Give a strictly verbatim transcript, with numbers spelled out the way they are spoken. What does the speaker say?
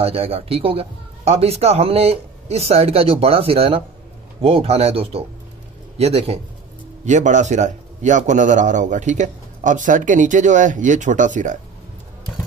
आ जाएगा। ठीक हो गया। अब इसका हमने इस साइड का जो बड़ा सिरा है ना वो उठाना है दोस्तों। ये देखें, ये बड़ा सिरा है, ये आपको नजर आ रहा होगा। ठीक है, अब सेट के नीचे जो है ये छोटा सिरा है।